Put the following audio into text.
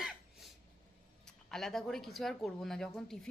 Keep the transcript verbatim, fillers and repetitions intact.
আলাদা করে কিছু আর করবো না। যখন টিফিন।